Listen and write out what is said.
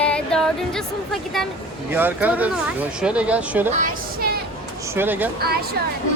Dördüncü sınıfa giden Bir arkana dön. Torunu var. Şöyle gel, şöyle. Ayşe, Şöyle gel. Ayşe öğretmen.